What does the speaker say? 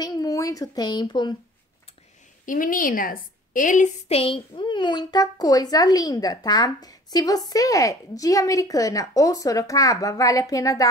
Tem muito tempo. E, meninas, eles têm muita coisa linda, tá? Se você é de Americana ou Sorocaba, vale a pena dar